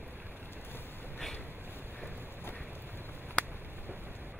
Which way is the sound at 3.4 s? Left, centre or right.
Left.